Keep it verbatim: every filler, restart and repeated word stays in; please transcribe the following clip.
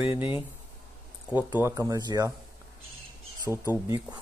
Ele cortou a câmara de ar, soltou o bico.